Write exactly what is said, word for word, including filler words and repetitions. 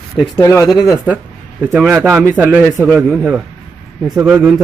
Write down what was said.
Textile बाजारात असतात. त्याच्यामुळे आता आम्ही चाललो हे सगळं घेऊन. हे बघा, हे सगळं घेऊन.